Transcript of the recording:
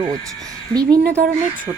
রোজ বিভিন্ন ধরনের ছোট।